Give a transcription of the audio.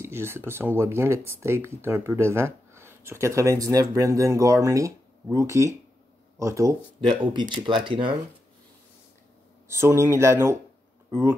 Je sais pas si on voit bien, le petit tape qui est un peu devant. Sur 99, Brandon Gormley, rookie, auto, de O-Pee-Chee Platinum. Sonny Milano, rookie.